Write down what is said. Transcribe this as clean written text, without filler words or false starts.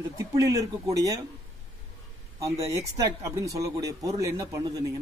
இந்த திப்பிலியில் இருக்கக்கூடிய அந்த எக்ஸ்ட்ராக்ட் அப்படின்னு சொல்லக்கூடிய பொருள் என்ன பண்ணுதுன்னீங்கன்னா,